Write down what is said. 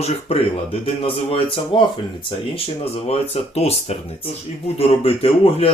Прилад. Один називається вафельниця, інший називається тостерниця. Тож і буду робити огляд.